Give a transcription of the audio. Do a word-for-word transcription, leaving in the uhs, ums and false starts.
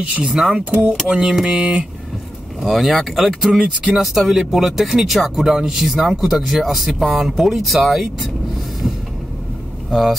Známku, oni mi nějak elektronicky nastavili podle techničáku dálniční známku, takže asi pán policajt.